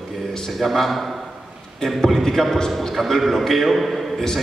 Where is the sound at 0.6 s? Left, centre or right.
Centre.